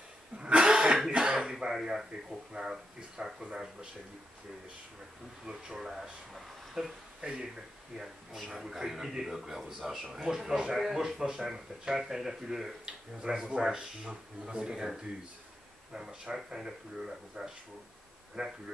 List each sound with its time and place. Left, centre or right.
0.4 s cough: centre
1.1 s throat clearing: centre
1.7 s speech: centre
5.4 s speech: centre
6.3 s a sound: centre
8.0 s speech: centre
15.9 s speech: centre